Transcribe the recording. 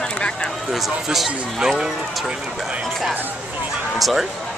Turning back now. There's officially no turning back. I'm sad. I'm sorry?